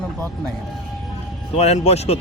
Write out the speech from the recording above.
পথ নাই। তোমার এখন বয়স কত?